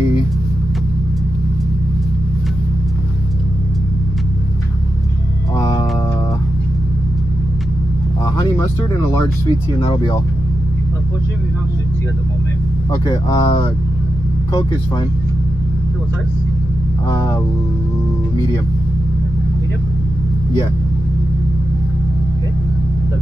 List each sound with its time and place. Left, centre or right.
9.8 s speech: centre
12.9 s speech: centre